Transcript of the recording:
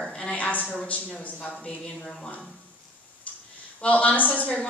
And I ask her what she knows about the baby in room 1. Well, Lana says we're going.